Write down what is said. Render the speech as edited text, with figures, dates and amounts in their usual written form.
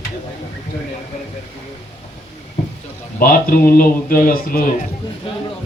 బాత్రూముల్లో ఉద్యోగస్తులు.